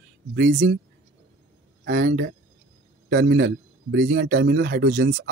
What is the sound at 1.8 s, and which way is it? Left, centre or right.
A man's voice, right.